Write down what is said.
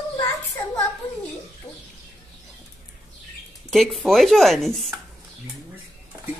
Celular, que celular bonito. O que que foi, Jones? Tem